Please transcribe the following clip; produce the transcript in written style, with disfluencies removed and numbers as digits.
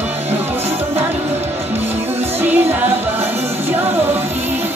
の星となる。見失わぬように。